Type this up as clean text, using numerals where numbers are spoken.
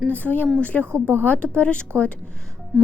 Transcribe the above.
На своєму шляху багато перешкод.